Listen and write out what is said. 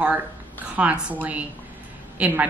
Heart constantly in my